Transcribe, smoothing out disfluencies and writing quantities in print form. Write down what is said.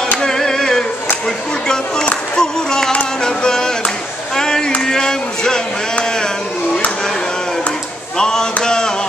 عليه، والفرقة تخطر على بالي أيام زمان وليالي بعدها.